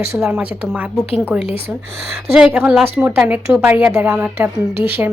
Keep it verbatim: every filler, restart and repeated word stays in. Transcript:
চুলার মাঝে তো মা বুকিং করে লিছুন। তো যাই হোক, এখন লাস্ট মুহূর্তে আমি একটু বাড়িয়া দিলাম একটা ডিশের।